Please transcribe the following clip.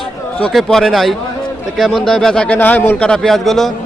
চোখে পড়ে নাই। তো কেমন দামে বেচা কেনা হয় মূল কাটা পেঁয়াজগুলো?